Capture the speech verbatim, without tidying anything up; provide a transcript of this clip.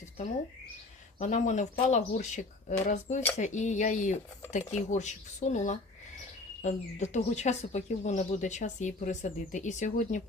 Тому. Вона в мене впала, горщик розбився, і я її в такий горщик всунула до того часу, поки в мене буде час її пересадити. І сьогодні.